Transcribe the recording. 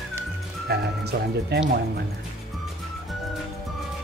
Nah, yang selanjutnya mau yang mana?